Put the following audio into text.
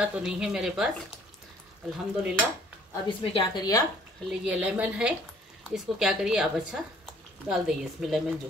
तो नहीं है मेरे पास अल्हम्दुलिल्लाह। अब इसमें क्या करिए आप, ये लेमन है, इसको क्या करिए आप अच्छा डाल दीजिए इसमें लेमन जूस।